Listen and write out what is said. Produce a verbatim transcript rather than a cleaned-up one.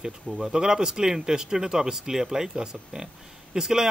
के थ्रू होगा। तो अगर आप इसके लिए इंटरेस्टेड हैं तो आप इसके लिए अप्लाई कर सकते हैं। इसके अलावा।